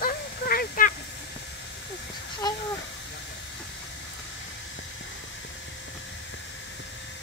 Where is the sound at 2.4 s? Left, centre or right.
Centre.